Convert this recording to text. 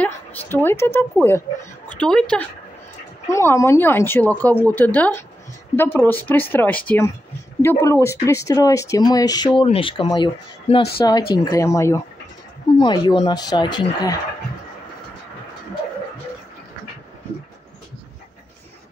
Что это такое? Кто это? Мама нянчила кого-то, да? Допрос с пристрастием. Допрос с пристрастием. Мое солнышко мое, носатенькое мое. Мое носатенькое.